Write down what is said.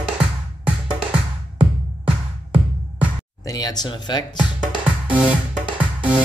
Then he adds some effects.